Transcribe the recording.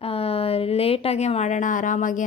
ಲೇಟಾಗೆ ಮಾಡೋಣ ಆರಾಮಾಗಿ.